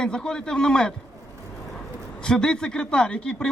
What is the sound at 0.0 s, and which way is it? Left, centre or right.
Speech, centre.